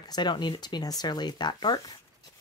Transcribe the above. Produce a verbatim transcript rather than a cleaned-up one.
'Cause I don't need it to be necessarily that dark.